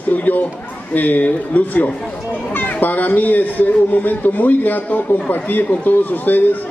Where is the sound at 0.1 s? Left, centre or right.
Left.